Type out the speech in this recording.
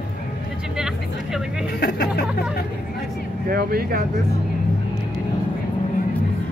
The gymnastics are killing me. Okay, Obi, you got this.